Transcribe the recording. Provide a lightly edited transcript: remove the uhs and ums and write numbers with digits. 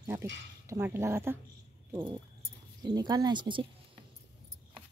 यहाँ पे टमाटर लगा था तो निकालना है इसमें से।